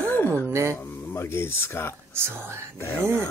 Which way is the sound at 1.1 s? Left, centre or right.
Left.